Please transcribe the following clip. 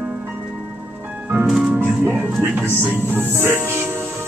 You are witnessing perfection.